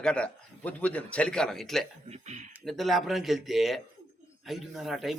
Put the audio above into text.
గట పొద్దు పొద్దున్న చలికాలం ఇట్లే నిద్ర లేపడానికి వెళ్తే 5:30 ఆ టైం.